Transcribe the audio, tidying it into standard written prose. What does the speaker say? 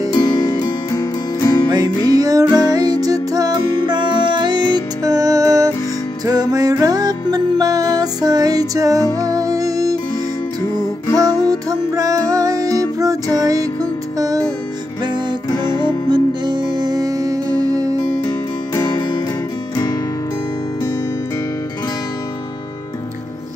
ไม่มีอะไรจะทำร้ายเธอเธอไม่รับมันมาใส่ใจ ถูกเขาทำร้ายเพราะใจของเธอแบกรับมันเอง